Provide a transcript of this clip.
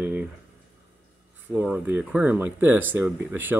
The floor of the aquarium like this, they would be, the shell